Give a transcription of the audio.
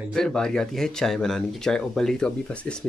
फिर बारी आती है चाय बनाने की। चाय उबल रही तो अभी बस इसमें।